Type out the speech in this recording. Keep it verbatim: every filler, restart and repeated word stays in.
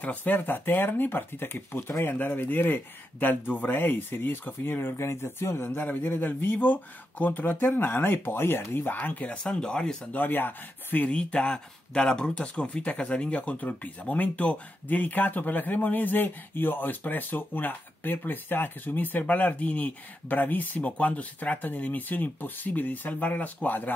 Trasferta a Terni, partita che potrei andare a vedere dal dovrei, se riesco a finire l'organizzazione, ad andare a vedere dal vivo contro la Ternana, e poi arriva anche la Sampdoria, Sampdoria ferita dalla brutta sconfitta casalinga contro il Pisa. Momento delicato per la Cremonese, io ho espresso una perplessità anche su mister Ballardini, bravissimo quando si tratta nelle missioni impossibili di salvare la squadra.